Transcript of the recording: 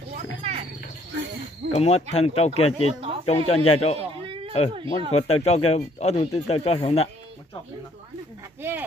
Có mất thằng trâu kia chỉ trông cho nhà trâu. Muốn của tàu cho kia ở thủ tàu cho xuống đó.